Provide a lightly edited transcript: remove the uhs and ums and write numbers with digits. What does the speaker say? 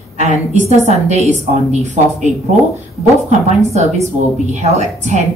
And Easter Sunday is on the 4th April. Both combined service will be held at 10